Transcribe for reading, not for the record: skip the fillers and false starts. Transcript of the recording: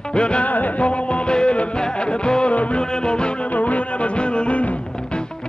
Well, now they call my baby Patty, but her real name was Little Lou.